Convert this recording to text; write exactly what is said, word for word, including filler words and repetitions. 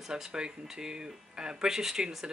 I've spoken to uh, British students that